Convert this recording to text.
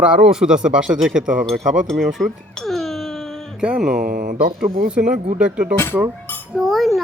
আরো ওষুধ আছে, বাসায় যেয়ে খেতে হবে। খাবা তুমি ওষুধ? কেন? ডক্টর বলছে না, গুড একটা ডক্টর।